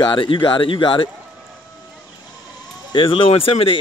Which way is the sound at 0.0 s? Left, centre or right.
Left.